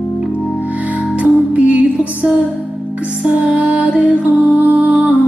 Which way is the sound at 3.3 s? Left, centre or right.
Right.